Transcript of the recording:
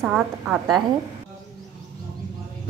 साथ आता है।